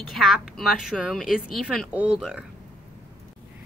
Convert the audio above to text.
Cap mushroom is even older.